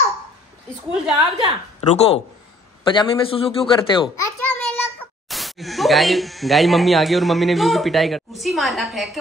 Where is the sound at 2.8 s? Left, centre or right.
Centre.